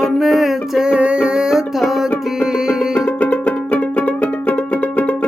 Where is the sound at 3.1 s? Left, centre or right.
Left.